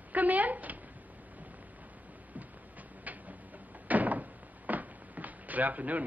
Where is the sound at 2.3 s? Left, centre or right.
Right.